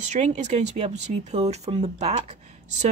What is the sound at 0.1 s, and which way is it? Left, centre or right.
Speech, right.